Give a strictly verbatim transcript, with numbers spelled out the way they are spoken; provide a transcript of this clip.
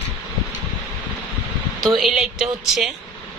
তো এই লাইটটা হচ্ছে।